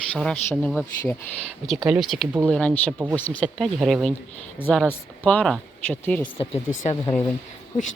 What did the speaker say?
Шарашини вообще. Ті колесики були раніше по 85 гривень, зараз пара 450 гривень. Хоч.